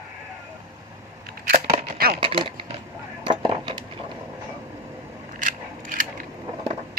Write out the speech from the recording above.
เอ้าหลุด